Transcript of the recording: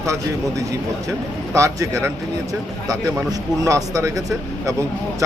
যে মোদিজি বলছেন, তার যে গ্যারান্টি নিয়েছেন, তাতে মানুষ পূর্ণ আস্থা রেখেছে এবং।